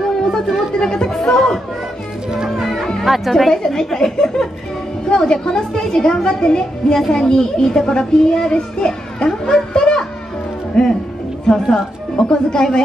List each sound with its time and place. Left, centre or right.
0.0 s chatter: centre
1.0 s chatter: centre
1.3 s speech: centre
2.5 s music: centre
3.1 s a woman's voice: centre